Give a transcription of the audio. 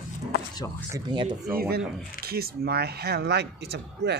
So sleeping at the floor won't help me. Kiss my hand like it's a bread.